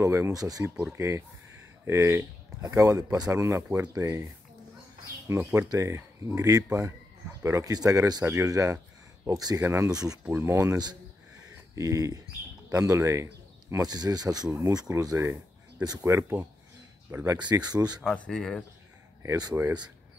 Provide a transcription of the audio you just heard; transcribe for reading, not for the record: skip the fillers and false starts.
Lo vemos así porque acaba de pasar una fuerte gripa, pero aquí está, gracias a Dios, ya oxigenando sus pulmones y dándole macizez a sus músculos de su cuerpo. ¿Verdad que sí, Jesús? Así es. Eso es.